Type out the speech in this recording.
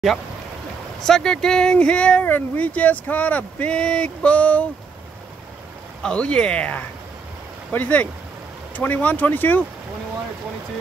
Yep. Sucker King here, and we just caught a big bull. Oh yeah. What do you think? 21, 22? 21 or 22.